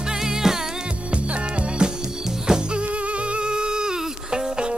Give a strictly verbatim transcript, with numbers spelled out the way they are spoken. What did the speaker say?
Baby. Mm.